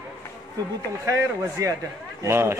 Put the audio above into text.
Thubutul khair wa ziyadah.